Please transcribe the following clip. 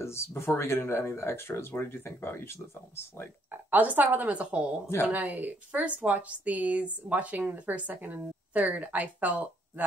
Before we get into any of the extras, what did you think about each of the films? Like, I'll just talk about them as a whole. Yeah. When I first watched these, watching the first, second, and third, I felt